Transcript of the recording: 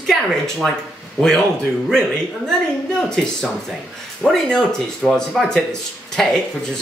Garage, like we all do really, and then he noticed something. What he noticed was, if I take this tape, which is